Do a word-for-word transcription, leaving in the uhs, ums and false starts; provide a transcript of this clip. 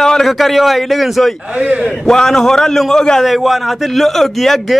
Walka karyo hay dhegansoy, waana hora lung ogaaday, waana hata la ogya.